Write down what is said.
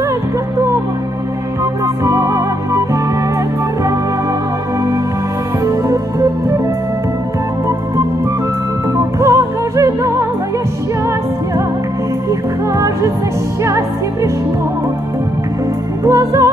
Готова, образ ваш в душе храня. О, как ожидала я счастья, и, кажется, счастье пришло. В глазах.